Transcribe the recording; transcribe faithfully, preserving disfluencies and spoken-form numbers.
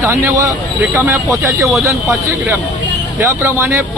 धान्य व रिकाम्या पोत्याचे वजन पाचशे ग्रॅम. याप्रमाणे.